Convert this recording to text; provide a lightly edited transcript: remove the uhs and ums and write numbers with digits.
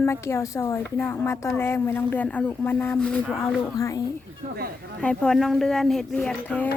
มาเกี่ยวซอยพี่น้องมาตอนแรกแม่น้องเดือนเอาลูกมานำมีผู้เอาลูกให้ ให้พอน้องเดือนเฮ็ดเวียกแท้